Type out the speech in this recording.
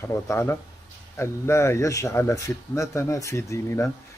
وتعالى ألا يجعل فتنتنا في ديننا.